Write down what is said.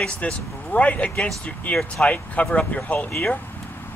Place this right against your ear tight, cover up your whole ear.